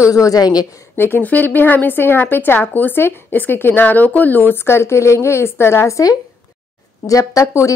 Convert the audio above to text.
Loose हो जाएंगे। लेकिन फिर भी हम इसे यहाँ पे चाकू से इसके किनारों को लूज करके लेंगे इस तरह से, जब तक पूरी।